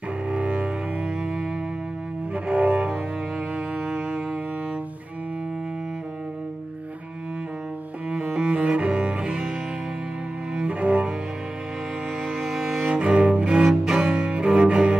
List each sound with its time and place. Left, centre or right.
0.3 s cello: right
3.5 s music: right
8.1 s cello: right
10.7 s cello: right
12.2 s music: centre
12.8 s cello: right